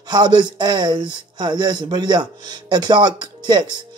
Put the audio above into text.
How this ends, listen, break it down. A clock ticks.